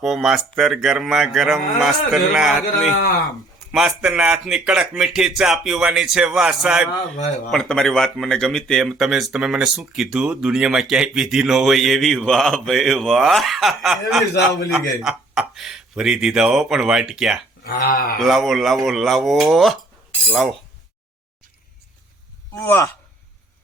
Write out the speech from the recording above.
ઓ માસ્તર, ગરમા ગરમ માસ્તરના હાથની કડક મીઠી ચા પીવાની છે. વાહ સાહેબ! વાહ ભાઈ વાહ. પણ તમારી વાત મને ગમી તે એમ તમે મને શું કીધું? દુનિયામાં ક્યાંય પીધી ન હોય એવી. વાહ ભાઈ વાહ! એવી ચા બની ગઈ. ભરી દીધા હો, પણ વાટ ક્યાં? હા. લાવો, લાવો, લાવો, લાવો. વાહ.